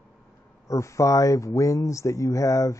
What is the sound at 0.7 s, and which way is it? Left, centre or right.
Speech, left.